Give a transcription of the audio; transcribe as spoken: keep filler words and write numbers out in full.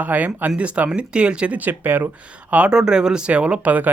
సహాయం అందిస్తామని తేల్చేది చెప్పారు. ఆటో డ్రైవర్ల సేవలో పథకాన్ని.